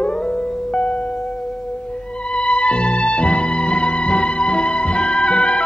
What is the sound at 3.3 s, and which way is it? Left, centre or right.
Music, left.